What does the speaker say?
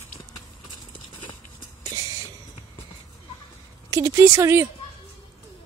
Can you please hurry up?